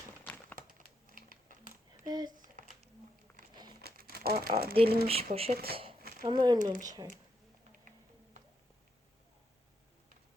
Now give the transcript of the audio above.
Evet. Aa, delinmiş poşet ama ölmemiş hayvan.